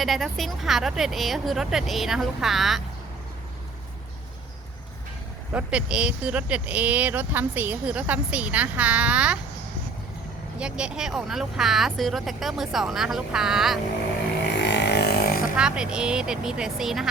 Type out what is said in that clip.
ใดๆทั้งสิ้นค่ะ รถเกรด A ก็คือรถเกรด A นะคะลูกค้า รถเกรด A คือรถเกรด A รถทำสีก็คือรถทำสีนะคะ แยกแยะให้ออกนะลูกค้า ซื้อรถแทรกเตอร์มือสองนะคะลูกค้า สภาพเกรด A เกรด B เกรด C นะคะ